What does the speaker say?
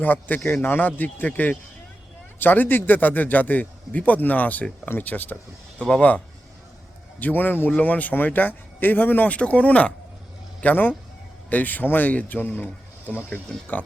হাত থেকে, নানা দিক থেকে, চারিদিক দিয়ে তাদের যাতে বিপদ না আসে আমি চেষ্টা করি। তো বাবা, জীবনের মূল্যবান সময়টা এইভাবে নষ্ট করো না। কেন? এই সময়ের জন্য তোমাকে একদিন কাঁদতে।